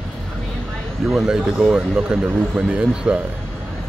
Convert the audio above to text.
You would like to go and look in the roof on the inside.